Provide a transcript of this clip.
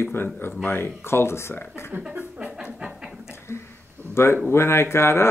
Of my cul-de-sac. But when I got